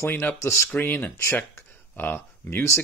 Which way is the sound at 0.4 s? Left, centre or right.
Left.